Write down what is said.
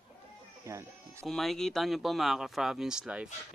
Yan. Kung makikita nyo po mga ka-province life,